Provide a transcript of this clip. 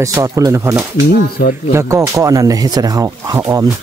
ໄປສອດພຸ້ນເລີຍນະພໍ່ເນາະ. ສອດ ແລ້ວກໍອັນນັ້ນເດ້ ເຮັດຈັ່ງໃດເຮົາອ້ອມ.